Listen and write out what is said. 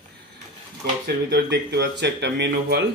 বক্সের ভিতর দেখতে পাচ্ছ একটা ম্যানুয়াল।